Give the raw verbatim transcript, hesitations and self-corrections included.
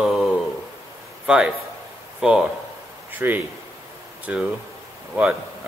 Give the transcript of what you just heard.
Five, four, three, two, one.